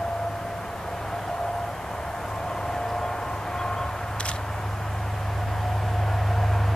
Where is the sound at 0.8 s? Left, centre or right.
Centre.